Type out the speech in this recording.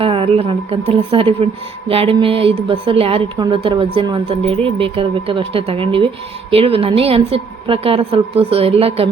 ಎಲ್ಲ ನಡ್ಕೊಂತಲ್ಲ, ಸಾರಿ ಫ್ರೆಂಡ್, ಗಾಡಿ ಮೇಲೆ ಇದು ಬಸ್ಸಲ್ಲಿ ಯಾರು ಇಟ್ಕೊಂಡು ಹೋಗ್ತಾರೆ ವಜ್ಜನು ಅಂತಂದೇಳಿ ಬೇಕಾದ್ರೆ ಬೇಕಾದ್ರೆ ಅಷ್ಟೇ ತಗೊಂಡಿವಿ. ಹೇಳಿ ನನಗೆ ಅನ್ಸಿದ ಪ್ರಕಾರ ಸ್ವಲ್ಪ ಎಲ್ಲ ಕಮ್ಮಿ.